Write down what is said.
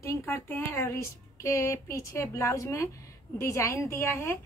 Cutting करते हैं और इसके पीछे ब्लाउज में डिजाइन दिया है।